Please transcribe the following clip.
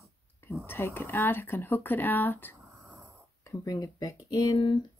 I can take it out, I can hook it out, I can bring it back in.